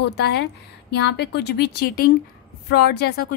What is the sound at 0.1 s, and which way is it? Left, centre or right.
A woman's voice, left.